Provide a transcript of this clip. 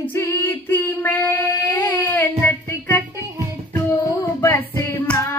जी थी मैं, नटखट है तू बस।